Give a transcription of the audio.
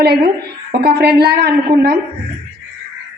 లేదు, ఒక ఫ్రెండ్ లాగా అనుకున్నాం.